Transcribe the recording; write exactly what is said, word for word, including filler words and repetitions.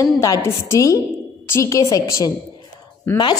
That is D, G K section. Match.